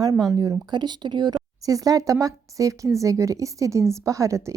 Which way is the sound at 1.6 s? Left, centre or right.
Right.